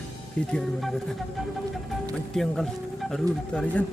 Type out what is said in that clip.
केटीहरू भनेको त आन्टी अङ्कलहरू त रहेछन्।